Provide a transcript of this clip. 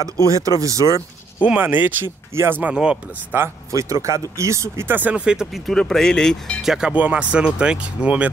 O retrovisor, o manete e as manoplas, tá? Foi trocado isso e tá sendo feita a pintura pra ele aí, que acabou amassando o tanque no momento.